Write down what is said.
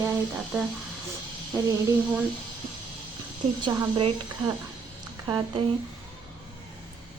आहेत. आता रेडी होऊन ती चहा ब्रेड खात आहे.